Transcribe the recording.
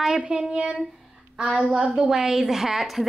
My opinion, I love the way that